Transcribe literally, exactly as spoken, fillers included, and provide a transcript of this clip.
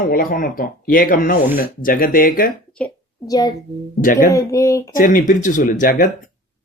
உலகம்னு அர்த்தம். ஏகம்னா ஒண்ணு. ஜெகதேக. ஜ- ஜகத். ஜகதேக. சரி, நீ பிரிச்சு சொல்லு. ஜகத்.